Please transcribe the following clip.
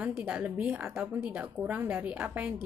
tidak lebih ataupun tidak kurang dari apa yang